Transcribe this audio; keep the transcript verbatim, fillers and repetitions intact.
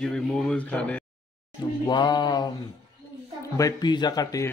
ये मोमोज खाने। वाह भाई पिज्जा का टेस्ट।